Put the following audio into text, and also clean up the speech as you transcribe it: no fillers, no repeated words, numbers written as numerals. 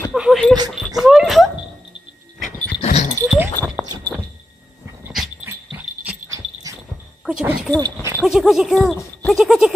Oh my god. Oh my god. Kuchi kuchi ku, kuchi kuchi ku, kuchi kuchi.